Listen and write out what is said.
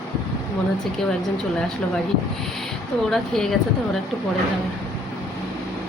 মনে হচ্ছে কেউ একজন চলে আসলো বাড়ি। তো ওরা খেয়ে গেছে, তো ওরা একটু পরে খাবে।